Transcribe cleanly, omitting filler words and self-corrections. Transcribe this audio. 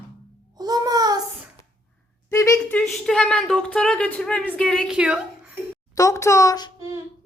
Olamaz. Bebek düştü. Hemen doktora götürmemiz gerekiyor. Doktor.